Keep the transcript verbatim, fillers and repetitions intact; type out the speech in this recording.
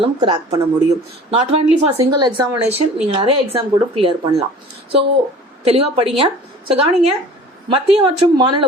Crack பண்ண முடியும். Not only for single examination, நீங்கள் நிறைய எக்ஸாம் கூட கிளியர் பண்ணலாம். ஸோ தெளிவாக படிங்க. ஸோ கவனிங்க, மத்திய மற்றும் மாநில.